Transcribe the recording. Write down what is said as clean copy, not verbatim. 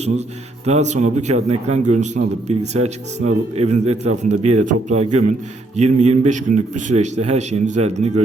Daha sonra bu kağıdın ekran görüntüsünü alıp bilgisayar çıktısını alıp evinizin etrafında bir yere toprağa gömün. 20-25 günlük bir süreçte her şeyin düzeldiğini göreceksiniz.